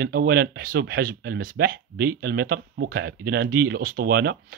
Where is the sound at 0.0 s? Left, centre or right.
Right.